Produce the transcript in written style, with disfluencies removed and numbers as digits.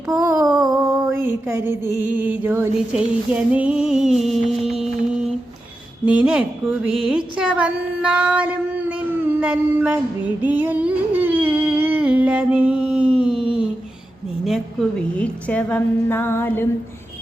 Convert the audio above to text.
പോയി കരുതി ജോലി ചെയ്യുക നീ. നിനക്കു വീഴ്ച വന്നാലും നിൻ നന്മ വെടിയല്ല നീ. നിനക്കു വീഴ്ച വന്നാലും.